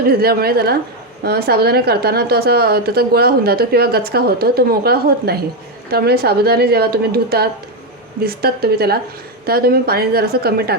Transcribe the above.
भिजल्यामुळे त्याला साबुदाणे करताना तो असा त्याचा गोळा होऊन जातो किंवा गचका होतो, तो मोकळा होत नाही. त्यामुळे साबुदाणे जेव्हा तुम्ही धुतात, भिजतात तुम्ही त्याला, तेव्हा तुम्ही पाणी जरासं कमी टाका.